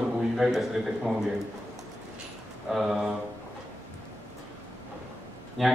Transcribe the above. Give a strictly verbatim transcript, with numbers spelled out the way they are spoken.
Používají Esri technologie. Uh, nějak.